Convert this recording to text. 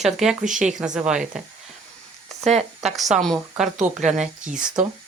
Дівчатка, як ви ще їх називаєте? Це так само картопляне тісто.